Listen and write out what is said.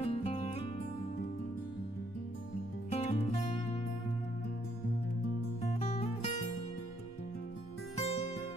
(no speech)